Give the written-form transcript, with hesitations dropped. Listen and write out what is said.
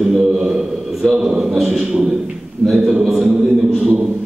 Зала в нашей школе. На это восстановление ушло.